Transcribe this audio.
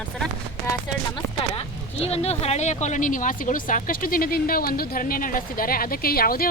Sir ನಮಸ್ಕಾರ. ಈ ಒಂದು ಹರಳಯ್ಯ ಕಾಲೋನಿ ನಿವಾಸಿಗಳು ಸಾಕಷ್ಟು ದಿನದಿಂದ ಒಂದು ಧರಣಿಯನ್ನು ನಡೆಸ್ತಿದ್ದಾರೆ. ಅದಕ್ಕೆ ಯಾವುದೇ